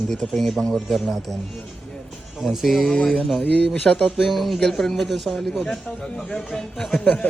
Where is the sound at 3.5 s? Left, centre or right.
Left.